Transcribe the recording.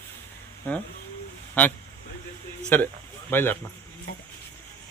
ఆ? ఆ, సరే, బయలుదేరుతున్నా. సరే.